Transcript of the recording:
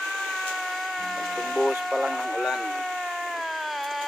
Konting buhos pa lang ng ulan.